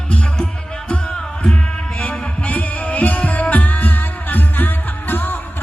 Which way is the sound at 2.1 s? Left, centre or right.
Left.